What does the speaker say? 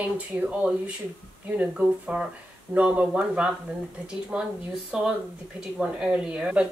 To you all, you should, you know, go for normal one rather than the petite one. You saw the petite one earlier, but